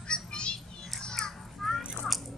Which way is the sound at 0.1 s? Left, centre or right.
Left.